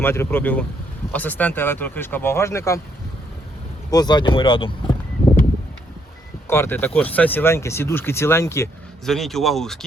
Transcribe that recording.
Метрів пробігу. Асистенти, електрокришка багажника. По задньому ряду. Карти також все ціленьке, сідушки ціленькі. Зверніть увагу, скільки.